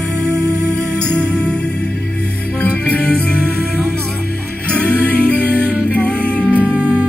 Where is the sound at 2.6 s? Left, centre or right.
Left.